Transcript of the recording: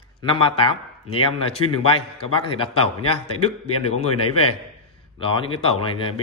538 nhà em là chuyên đường bay, các bác có thể đặt tẩu nhá. Tại Đức bên em đều có người lấy về. Đó, những cái tẩu này.